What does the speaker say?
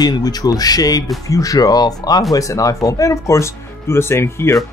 Which will shape the future of iOS and iPhone, and of course do the same here.